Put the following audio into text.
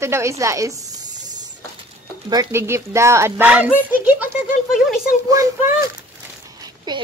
Ito daw isa is birthday gift daw, advance. Ah, birthday gift! Ang tagal pa yun. Isang buwan pa.